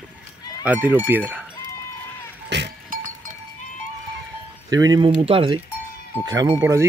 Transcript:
A tiro piedra. Si vinimos muy tarde, nos quedamos por allí.